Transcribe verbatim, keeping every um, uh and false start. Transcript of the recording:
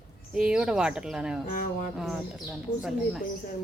ఇవి కూడా వాటర్లోనే. వాటర్. వాటర్లోనే. పూసింది పోయినసారి.